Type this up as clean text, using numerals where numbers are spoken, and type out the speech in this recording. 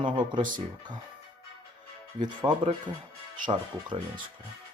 Кросівка від фабрики Шарк української.